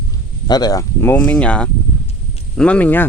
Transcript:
Ate ah, mommy niya. Mami niya.